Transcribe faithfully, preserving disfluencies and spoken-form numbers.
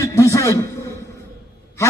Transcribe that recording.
দিছই।